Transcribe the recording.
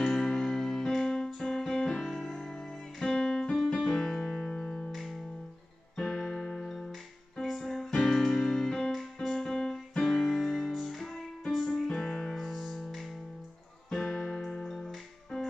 (no speech)